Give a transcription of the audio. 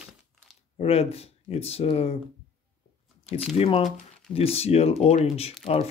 Red, it's Vima. This yellow orange are